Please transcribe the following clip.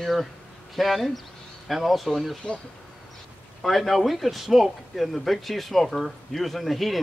Your canning and also in your smoking. All right, now we could smoke in the Big Chief Smoker using the heating.